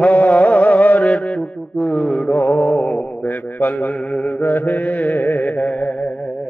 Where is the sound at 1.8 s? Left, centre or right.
Left.